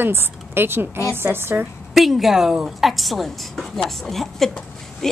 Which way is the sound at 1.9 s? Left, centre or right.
Centre.